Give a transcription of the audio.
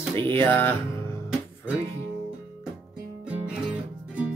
See, I'm free.